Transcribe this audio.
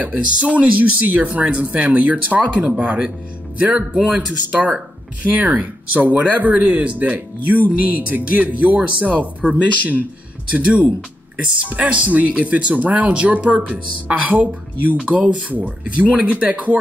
As soon as you see your friends and family, you're talking about it, they're going to start caring. So whatever it is that you need to give yourself permission to do, especially if it's around your purpose, I hope you go for it. If you want to get that core